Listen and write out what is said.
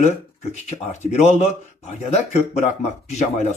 Kök 2 artı 1 oldu. Paydada kök bırakmak pijamayla.